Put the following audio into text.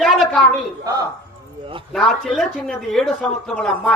కానీ నా చెల్లె చిన్నది 7 సంవత్సరముల అమ్మాయి.